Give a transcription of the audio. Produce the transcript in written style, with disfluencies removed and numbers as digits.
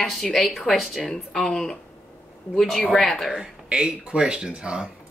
Asked you 8 questions on Would You Rather. 8 questions, huh?